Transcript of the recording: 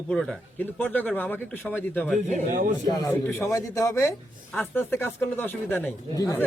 পুরোটা, কিন্তু পর্যায়ক্রমে আমাকে একটু সময় দিতে হবে, একটু সময় দিতে হবে। আস্তে আস্তে কাজ করলে তো অসুবিধা নেই।